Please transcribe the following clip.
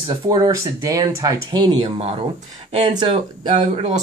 This is a four-door sedan titanium model, and so it'll also